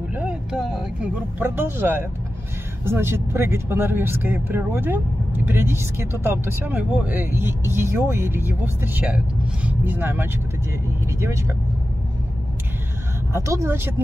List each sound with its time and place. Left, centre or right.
0.1 s vehicle: centre
1.4 s speech: centre
13.3 s speech: centre